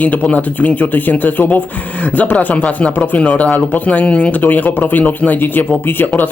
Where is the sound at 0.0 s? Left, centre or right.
Left.